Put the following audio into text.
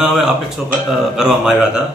હવે અપેક્ષો કરવામાં આવ્યા હતા.